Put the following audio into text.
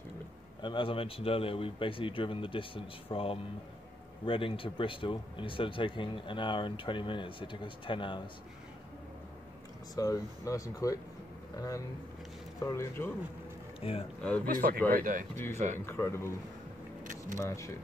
As I mentioned earlier, we've basically driven the distance from Reading to Bristol, and instead of taking an hour and 20 minutes, it took us 10 hours. So nice and quick and thoroughly enjoyable. Yeah. The views are great. Great day. The views are incredible. It's mad shit.